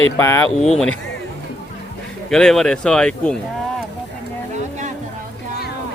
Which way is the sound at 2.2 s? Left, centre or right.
Centre.